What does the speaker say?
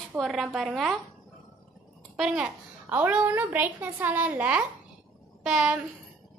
போடுறேன் பாருங்கள். பாருங்கள், அவ்வளோ ஒன்றும் பிரைட்னஸாலாம் இல்லை. இப்போ.